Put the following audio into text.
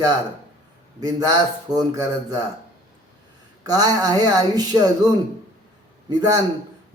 4. बिनधास्त फोन करत जा. काय आहे आयुष्य अजून? निदान.